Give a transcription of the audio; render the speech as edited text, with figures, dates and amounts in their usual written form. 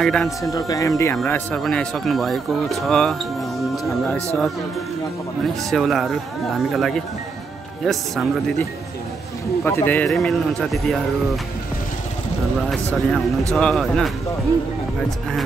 Dance सेन्टरको MD हाम्रो Ayush sir पनि आइसक्नु भएको छ। यहाँ हुनुहुन्छ हाम्रो आयुष सर अनि सेउलाहरू धामीको लागि। यस हाम्रो दिदी कति धेरै मिल्नुहुन्छ दिदीहरू। हाम्रो आयुष सर यहाँ हुनुहुन्छ होइन।